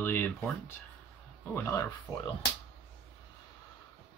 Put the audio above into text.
Really important. Oh, another foil.